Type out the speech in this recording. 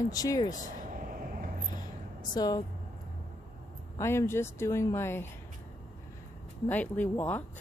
And cheers. So I am just doing my nightly walk.